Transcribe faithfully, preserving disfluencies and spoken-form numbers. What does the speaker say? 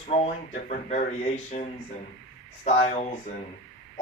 Rolling, different variations and styles and